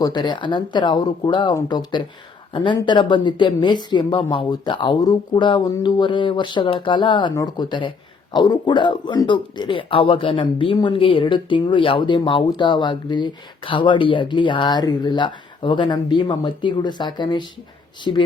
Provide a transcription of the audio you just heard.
ನೋಡ್ಕೋತಾರೆ. ಅನಂತರ ಅವರು ಕೂಡ ಹೊಂಟೋಗ್ತಾರೆ. ಅನಂತರ ಬಂದಿತ್ತೆ ಮೇಸ್ತ್ರಿ ಎಂಬ ಮಾವುತ. ಅವರು ಕೂಡ 1.5 ವರ್ಷಗಳ ಕಾಲ ನೋಡ್ಕೋತಾರೆ. ಅವರು ಕೂಡ ಹೊಂಟೋಗ್ತಾರೆ. ಆವಾಗ ನಮ್ಮ ಭೀಮನ್ಗೆ 2 ತಿಂಗಳು ಯಾವುದೇ ಮಾವುತವಾಗಲಿ ಕಾವಾಡಿಯಾಗಲಿ ಯಾರು ಇರಲಿಲ್ಲ. ಅವಾಗ ನಮ್ಮ ಭೀಮ ಮತ್ತಿಗೂಡು ಸಾಕಣೆ ಶಿಬಿರ.